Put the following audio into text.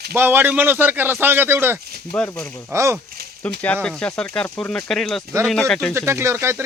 भाव वाढीव म्हणून सरकारला सांगा तेवढं. बर बर बर हो. तुमची अपेक्षा सरकार पूर्ण करेलच, जरा तुम्ही नका टेन्शन घेऊ. तुमच्या टाकल्यावर काहीतरी.